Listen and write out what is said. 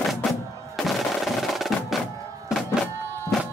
(no speech)